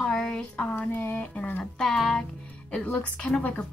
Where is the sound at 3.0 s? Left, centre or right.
Centre.